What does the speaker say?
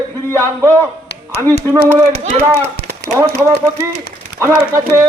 ফিরিয়ে আনবো। আমি তৃণমূলের জেলা সহসভাপতি, আমার কাছে।